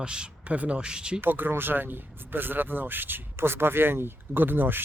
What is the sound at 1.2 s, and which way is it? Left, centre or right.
Speech, right.